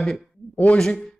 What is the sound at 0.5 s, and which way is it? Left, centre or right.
Speech, left.